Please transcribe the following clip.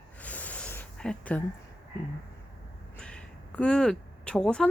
하여튼 그 저거 사는.